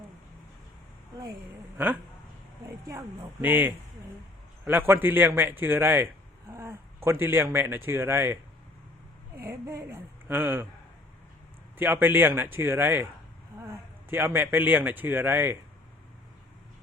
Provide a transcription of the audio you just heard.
ไล่ ฮะ ไปจ้างดอก นี่ แล้วคนที่เลี้ยงแม่ชื่ออะไร ฮะ คนที่เลี้ยงแม่น่ะชื่ออะไร เอ๊ะแม่น่ะ เออ ที่เอาไปเลี้ยงน่ะชื่ออะไร ฮะ ที่เอาแม่ไปเลี้ยงน่ะชื่ออะไร